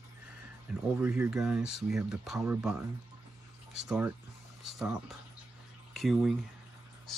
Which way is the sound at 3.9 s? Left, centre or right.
Centre.